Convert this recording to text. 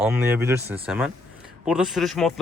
Anlayabilirsiniz hemen. Burada sürüş modları